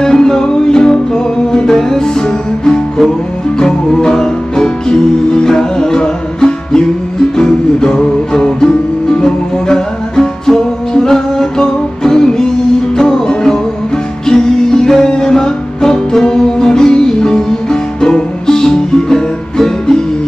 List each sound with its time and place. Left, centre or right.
0.0 s music: centre